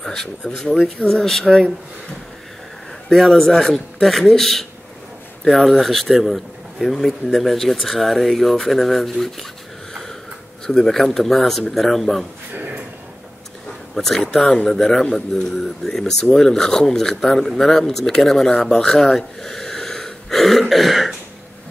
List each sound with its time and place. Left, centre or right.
0.0 s speech: centre
3.1 s a man's voice: centre
10.7 s a man's voice: centre
12.5 s a sound: right
13.9 s a man's voice: centre